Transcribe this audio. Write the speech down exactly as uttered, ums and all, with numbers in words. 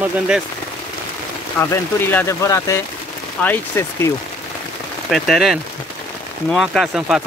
Mă gândesc, aventurile adevărate aici se scriu, pe teren, nu acasă în fața.